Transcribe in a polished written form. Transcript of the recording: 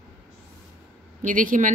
ये देखिए मैंने।